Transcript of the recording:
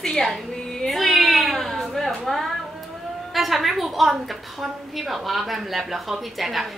สียงนี้ จริง แบบว่า แต่ฉันไม่ move on กับท่อนที่แบบว่าแบมแรปแล้วเข้าพี่แจ็คอะ